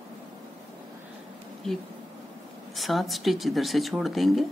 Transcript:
ये 7 स्टिच इधर से छोड़ देंगे।